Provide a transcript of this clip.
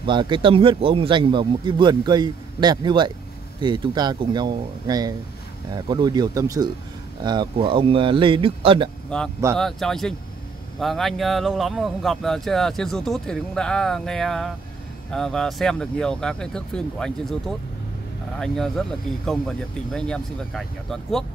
Và cái tâm huyết của ông dành vào một cái vườn cây đẹp như vậy thì chúng ta cùng nhau nghe có đôi điều tâm sự của ông Lê Đức Ân ạ. Vâng. Chào anh Sinh. Vâng, anh lâu lắm không gặp trên YouTube thì cũng đã nghe và xem được nhiều các cái thước phim của anh trên YouTube. Anh rất là kỳ công và nhiệt tình với anh em sinh vật cảnh ở toàn quốc.